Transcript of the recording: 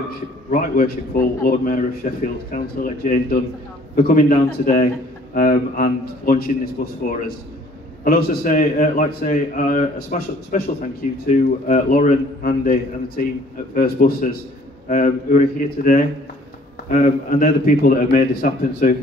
Right Worshipful Lord Mayor of Sheffield, Councillor Jane Dunn, for coming down today and launching this bus for us. I'd also like to say a special thank you to Lauren, Andy and the team at First Buses who are here today, and they're the people that have made this happen. So.